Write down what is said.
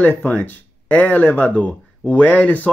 Elefante, elevador. O L só